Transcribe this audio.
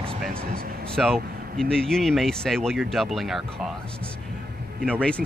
Expenses. So the union may say, well, you're doubling our costs. You know, raising